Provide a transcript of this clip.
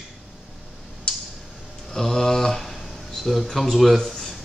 So it comes with